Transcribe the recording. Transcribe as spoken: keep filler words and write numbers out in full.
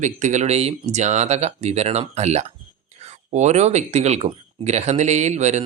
വ്യക്തികളുടെയും ജാതക വിവരണം അല്ല. ഓരോ വ്യക്തികൾക്കും ഗ്രഹനിലയിൽ വരുന്ന.